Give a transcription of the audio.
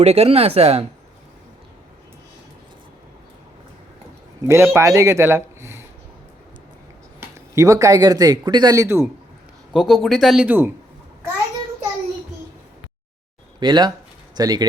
पुढे कर ना असा. बेला पाय दे ग त्याला. ही बघ काय करते. कुठे चालली तू कोको? कुठे चालली तू? काय घेऊन चालली ती? बेला, चल इकडे.